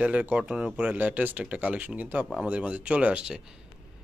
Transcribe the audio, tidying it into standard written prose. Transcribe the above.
কটনের উপরে লেটেস্ট একটা কালেকশন কিন্তু আমাদের মাঝে চলে আসছে।